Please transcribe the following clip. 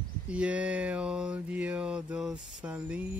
Ye olio del Salino.